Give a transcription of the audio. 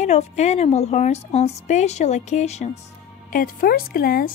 Of animal horns on special occasions. At first glance,